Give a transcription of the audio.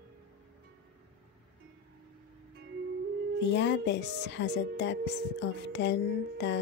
The abyss has a depth of 10,000.